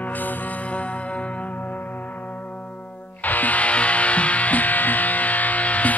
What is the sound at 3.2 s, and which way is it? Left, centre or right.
Music, left.